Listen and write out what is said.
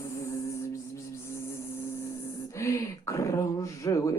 Krążyły.